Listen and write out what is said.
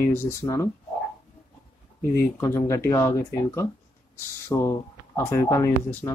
Use చేస్తున్నాను. ఇది కొంచెం గట్టిగా ఆగే ఫెవికాల్. సో ఆ ఫెవికాల్ని యూజ్ చేస్తున్నాను.